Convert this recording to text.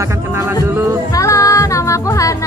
Akan kenalan dulu. Halo, nama aku Hana.